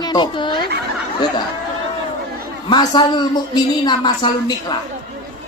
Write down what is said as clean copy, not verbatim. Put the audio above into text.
Tok. Ya ta? Masalul mukminina masalun niklah.